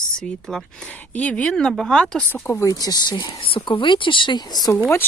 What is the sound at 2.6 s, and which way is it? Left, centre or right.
Speech, left.